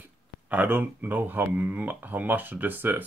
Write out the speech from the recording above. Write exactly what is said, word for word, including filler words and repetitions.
I don't know how, how much this is.